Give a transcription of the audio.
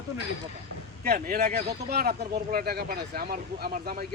বেতনেরই কথা। কেন এর আগে যতবার আপনার বড় বড় টাকা পাঠাইছে, আমার জামাই।